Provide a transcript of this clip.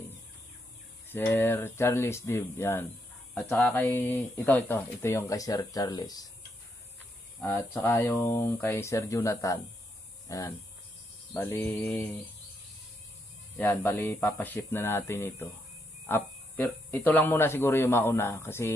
Sir Charles Dib, yan. At saka kay, ito yung kay Sir Charles. At saka yung kay Sir Jonathan. Yan. Bali, yan, bali papaship na natin ito. Ito lang muna siguro yung mauna kasi.